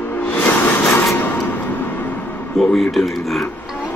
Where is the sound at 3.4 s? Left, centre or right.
Left.